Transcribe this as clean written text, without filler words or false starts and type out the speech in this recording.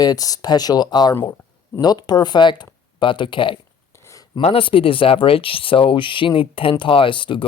Special armor. Not perfect, but okay. Mana speed is average, so she needs 10 tiles to go.